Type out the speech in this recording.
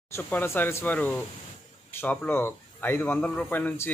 ఉప్పాడ సారీస్ వారు షాప్లో 500 రూపాయల నుంచి.